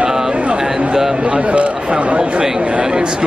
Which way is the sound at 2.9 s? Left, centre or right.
Right.